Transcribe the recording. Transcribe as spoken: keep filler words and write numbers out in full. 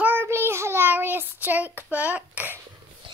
Horribly hilarious joke book.